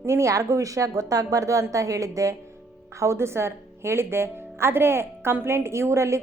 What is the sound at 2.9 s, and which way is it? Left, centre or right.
A woman's voice, right.